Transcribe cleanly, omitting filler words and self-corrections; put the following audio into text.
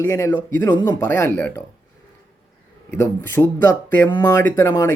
തള്ളിയേനല്ലോ. ഇതിനൊന്നും പറയാനില്ല കേട്ടോ. ഇത് ശുദ്ധ തെമ്മാടിത്തനമാണ്.